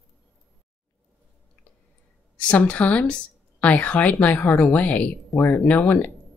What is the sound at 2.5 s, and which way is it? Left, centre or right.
Speech, centre.